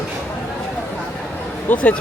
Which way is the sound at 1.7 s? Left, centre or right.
Left.